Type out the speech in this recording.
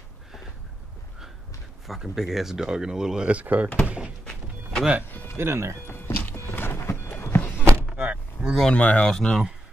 Fucking big ass dog in a little ass car. Get back. Get in there. All right, we're going to my house now.